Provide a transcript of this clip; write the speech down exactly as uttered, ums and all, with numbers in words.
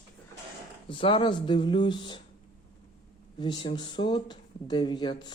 Зараз дивлюсь вісімсот, дев'ятсот.